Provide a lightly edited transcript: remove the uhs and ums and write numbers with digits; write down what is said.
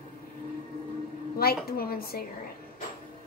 Light the woman's cigarette.